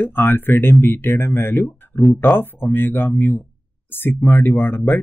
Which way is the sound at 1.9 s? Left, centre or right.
Centre.